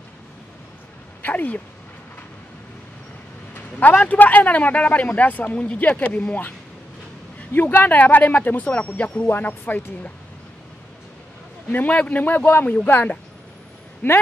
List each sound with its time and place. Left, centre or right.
1.2 s speech: left
3.5 s a man's voice: left
7.5 s a man's voice: left
9.3 s speech: left
11.7 s a man's voice: left